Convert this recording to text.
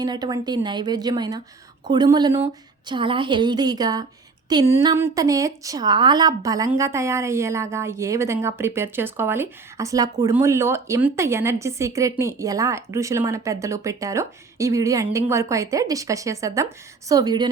అయినటువంటి నైవేద్యమైన కుడుములను చాలా హెల్తీగా తిన్నంతనే చాలా బలంగా తయారయ్యేలాగా ఏ విధంగా ప్రిపేర్ చేసుకోవాలి, అసలు ఆ కుడుముల్లో ఎంత ఎనర్జీ సీక్రెట్ని ఎలా ఋషులు మన పెద్దలు పెట్టారో ఈ వీడియో ఎండింగ్ వరకు అయితే డిస్కస్ చేసేద్దాం. So video.